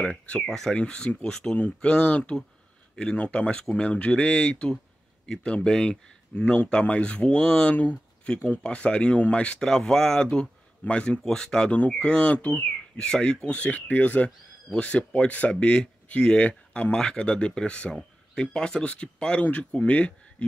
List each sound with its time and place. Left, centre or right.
0.0 s speech: centre
0.5 s speech: centre
0.7 s speech: centre
1.6 s speech: left
8.5 s speech: left
9.6 s speech: centre
11.2 s speech: centre; by 12.6 s left
12.9 s speech: centre
16.9 s speech: centre